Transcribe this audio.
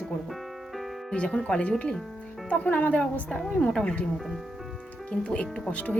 করব। তুই যখন কলেজে উঠলি তখন আমাদের অবস্থা ওই মোটামুটির মতন, কিন্তু একটু কষ্ট।